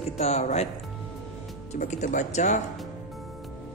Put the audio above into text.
Kita, right. Coba kita baca.